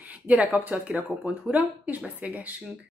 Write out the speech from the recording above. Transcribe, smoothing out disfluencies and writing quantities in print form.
Gyere kapcsolatkirako.hu-ra és beszélgessünk!